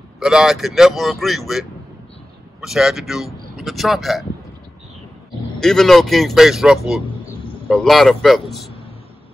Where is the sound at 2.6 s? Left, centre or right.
Centre.